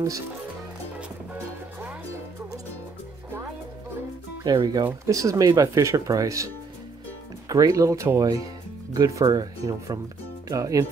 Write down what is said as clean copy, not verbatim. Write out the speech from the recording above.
There we go. This is made by Fisher-Price. Great little toy. Good for, you know, from infant.